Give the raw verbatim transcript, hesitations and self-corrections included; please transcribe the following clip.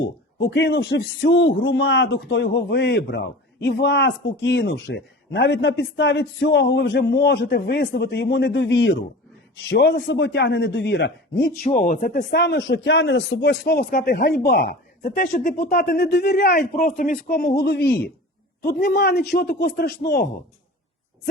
Покинувши всю громаду, хто його вибрав, і вас покинувши, навіть на підставі цього ви вже можете висловити йому недовіру. Що за собою тягне недовіра? Нічого. Це те саме, що тягне за собою слово сказати ганьба. Це те, що депутати не довіряють просто міському голові. Тут нема нічого такого страшного.